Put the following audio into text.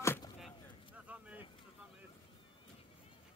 That's on me. That's on me.